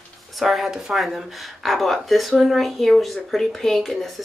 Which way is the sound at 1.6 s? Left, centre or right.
Centre.